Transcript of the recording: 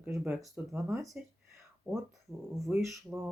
Кешбек 112. От вийшло.